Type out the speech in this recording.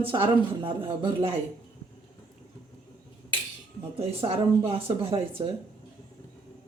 सारंग भरलं आहे. आता हे सारंब असं भरायचं.